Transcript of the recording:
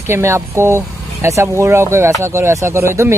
कि मैं आपको ऐसा बोल रहा हूँ कि वैसा करो ऐसा करो। तो।